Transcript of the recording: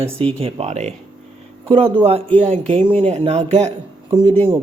စီးခဲ့ပါတယ်။ခုတော့သူက AI gaming နဲ့အနာဂတ် computing ကို